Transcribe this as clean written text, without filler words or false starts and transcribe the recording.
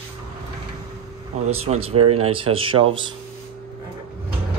Oh, this one's very nice, has shelves.